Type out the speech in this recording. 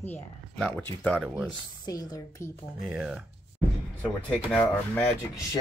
Yeah. Not what you thought it was. You sailor people. Yeah. So we're taking out our magic.